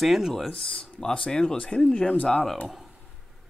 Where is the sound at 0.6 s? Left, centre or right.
Centre.